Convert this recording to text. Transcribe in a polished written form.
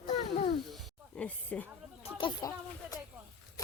আচ্ছা। ঠিক আছে।